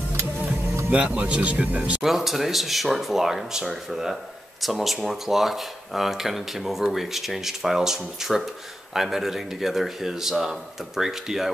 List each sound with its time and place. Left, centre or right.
0.8 s speech: right
2.0 s speech: centre